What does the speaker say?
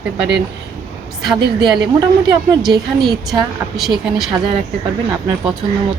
পারেন, ছাদের দেয়ালে, মোটামুটি আপনার যেখানে ইচ্ছা আপনি সেখানে সাজায় রাখতে পারবেন আপনার পছন্দ মতো।